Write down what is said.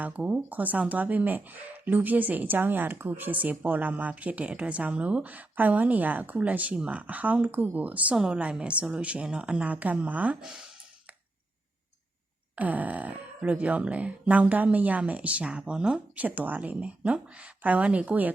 ကိုခေါ်ဆောင်သွားပေးမဲ့လူဖြစ်စေအကြောင်းအရာတစ်ခုဖြစ်စေပေါ်လာမှာဖြစ်တဲ့အတွက်ကြောင့်မလို့pile 1 နေရာအခုလက်ရှိမှာအဟောင်းတစ်ခုကိုစွန့်လွှတ်လိုက်မယ်ဆိုလို့ရှိရင်တော့အနာဂတ်မှာအဲဘယ်လိုပြောမလဲနောင်တမရမယ့်အရာပေါ့နော်ဖြစ်သွားလိမ့်မယ်နော်။ Pile 1 နေကိုယ့်ရဲ့